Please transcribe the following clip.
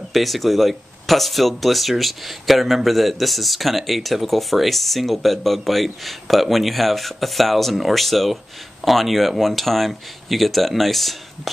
Basically like pus-filled blisters. You got to remember that this is kind of atypical for a single bed bug bite, but when you have 1,000 or so on you at one time, you get that nice